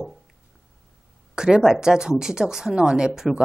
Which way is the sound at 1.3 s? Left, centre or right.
Centre.